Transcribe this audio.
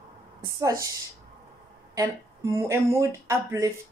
Such a mood uplift.